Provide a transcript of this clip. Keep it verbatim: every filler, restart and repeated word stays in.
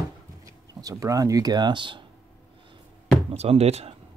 It's a brand new gas. It's unlit.